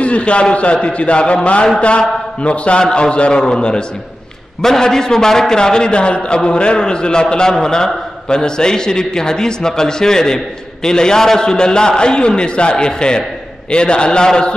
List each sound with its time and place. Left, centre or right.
0.0 s a man's voice: left